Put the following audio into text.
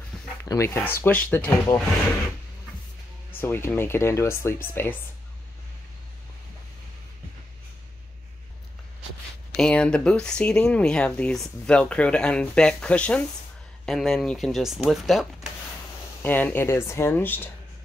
And we can squish the table so we can make it into a sleep space. And the booth seating, we have these Velcroed on back cushions, and then you can just lift up, and it is hinged.